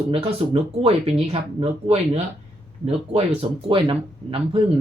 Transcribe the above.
เนื้อข้าวสุกเนื้อกล้วยเป็นอย่างนี้ครับเนื้อกล้วยเนื้อกล้วยผสมกล้วยน้ำผึ้ง